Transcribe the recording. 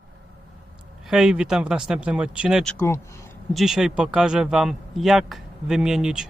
Hej, witam w następnym odcineczku. Dzisiaj pokażę Wam, jak wymienić